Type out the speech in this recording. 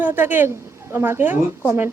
হয়ে থাকে আমাকে কমেন্ট।